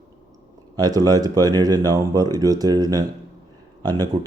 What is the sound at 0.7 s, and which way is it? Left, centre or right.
Speech, centre.